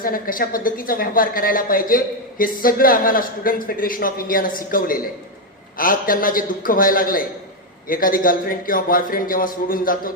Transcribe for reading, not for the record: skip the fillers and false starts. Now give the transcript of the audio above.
कशा पद्धतीचा व्यवहार करायला पाहिजे, हे सगळं आम्हाला student federation of इंडियानं शिकवलेलं आहे. आज त्यांना जे दुःख व्हायला लागलंय, एखादी गर्लफ्रेंड किंवा बॉयफ्रेंड जेव्हा सोडून जातो.